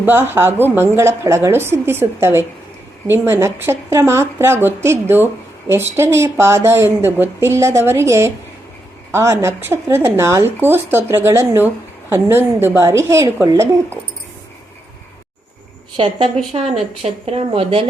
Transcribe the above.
ಹಾಗೂ ಮಂಗಳ ಫಲಗಳು ಸಿದ್ಧಿಸುತ್ತವೆ. ನಿಮ್ಮ ನಕ್ಷತ್ರ ಮಾತ್ರ ಗೊತ್ತಿದ್ದು ಎಷ್ಟನೆಯ ಪಾದ ಎಂದು ಗೊತ್ತಿಲ್ಲದವರಿಗೆ ಆ ನಕ್ಷತ್ರದ ನಾಲ್ಕೂ ಸ್ತೋತ್ರಗಳನ್ನು 11 ಬಾರಿ ಹೇಳಿಕೊಳ್ಳಬೇಕು. ಶತಭಿಷ ನಕ್ಷತ್ರ ಮೊದಲ.